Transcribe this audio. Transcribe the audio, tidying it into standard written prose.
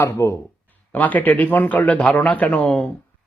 মারবো। তোমাকে টেলিফোন করলে ধারণা কেন?